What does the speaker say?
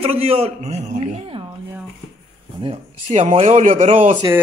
Di olio. Non è olio. Non è olio. Non è. Sì, amore, è olio, però si è.